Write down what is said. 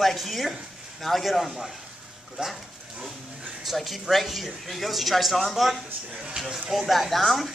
Like here, now I get armbar. Go back. So I keep right here. Here he goes, he tries to armbar. Hold that down.